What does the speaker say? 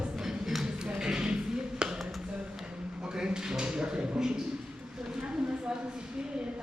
Більше скаже в кінці цього тренінгу. Окей, добре, дякую, прошу. Доброго дня, мене звати Софія, я.